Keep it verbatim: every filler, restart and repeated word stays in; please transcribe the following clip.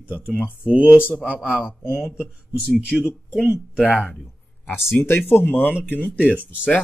Tem uma força aponta no sentido contrário. Assim está informando aqui no texto, certo?